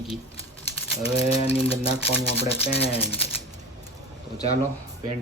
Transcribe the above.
હવે આની અંદર નાખવાનું આપણે પેન્ટ. તો ચાલો, પેન્ટ.